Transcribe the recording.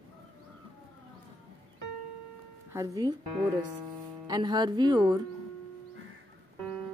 Herbivorous. And herbivore.